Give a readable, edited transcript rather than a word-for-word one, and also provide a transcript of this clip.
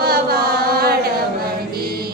వాడవని.